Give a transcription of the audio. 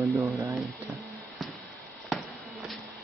दोहराए था।